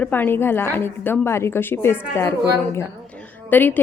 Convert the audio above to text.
पाणी घाला आणि एकदम बारीक अशी पेस्ट तयार करून घ्या. तर इथे.